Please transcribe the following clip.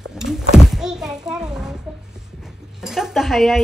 いいから手洗いして。ちょっと早い。